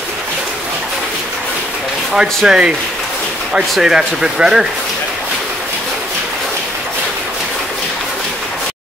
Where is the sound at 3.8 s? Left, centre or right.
Centre.